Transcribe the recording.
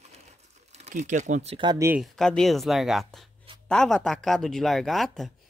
O que que aconteceu? Cadê? Cadê as largatas? Tava atacado de largata.